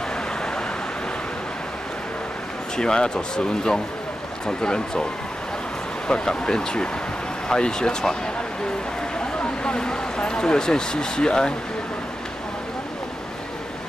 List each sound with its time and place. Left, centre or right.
2.8 s speech: centre
6.0 s speech: left
9.4 s a sound: left
9.8 s speech: centre